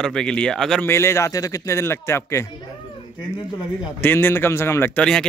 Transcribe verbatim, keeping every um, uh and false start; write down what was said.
रुपये के लिए। अगर मेले जाते हैं तो कितने दिन लगते हैं आपके? तीन दिन तो लग ही जाते। तीन दिन कम से कम लगते हैं। और यहाँ।